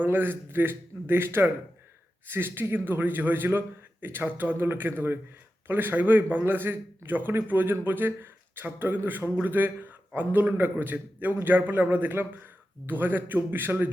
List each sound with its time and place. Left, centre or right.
0.0 s a man's voice: right